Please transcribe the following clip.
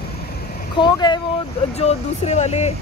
खो गए वो जो दूसरे वाले।